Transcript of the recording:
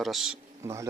Зараз наглядно.